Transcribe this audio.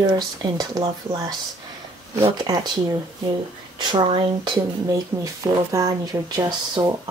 And loveless. Look at you. You trying to make me feel bad. You're just so